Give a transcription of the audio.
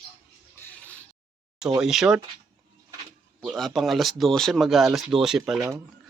So in short, pang alas 12, mag alas 12 pa lang.